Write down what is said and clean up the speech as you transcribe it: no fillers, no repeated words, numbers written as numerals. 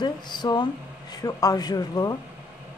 Son şu ajurlu.